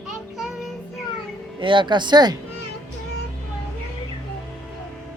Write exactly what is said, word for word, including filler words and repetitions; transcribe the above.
এই আকাশে।